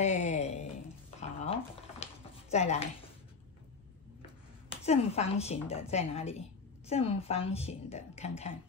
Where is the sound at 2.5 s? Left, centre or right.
Left.